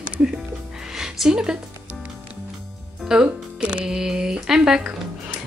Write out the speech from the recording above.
See you in a bit. Okay, I'm back.